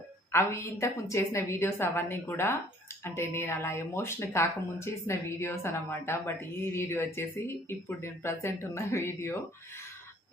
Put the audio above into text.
అవి ఇంతకుముందు చేసిన వీడియోస్ అవన్నీ కూడా అంటే నేను అలా ఎమోషన్ కాకముందు చేసిన వీడియోస్ అనమాట. బట్ ఈ వీడియో వచ్చేసి ఇప్పుడు నేను ప్రజెంట్ ఉన్న వీడియో.